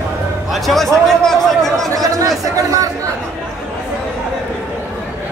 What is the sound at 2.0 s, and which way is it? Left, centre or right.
Speech, right.